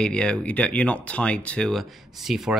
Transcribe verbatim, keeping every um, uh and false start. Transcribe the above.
Radio. You don't, you're not tied to a C four.